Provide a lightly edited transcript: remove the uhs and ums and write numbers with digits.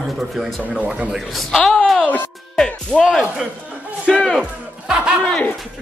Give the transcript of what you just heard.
Hurt their feelings, so I'm going to walk on Legos. Oh, shit! 1, 2, 3.